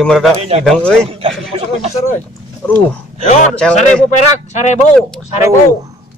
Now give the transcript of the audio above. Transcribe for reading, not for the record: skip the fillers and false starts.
Mereda hidung euy. Aduh, mocel 1.000 perak, 1.000, 1.000.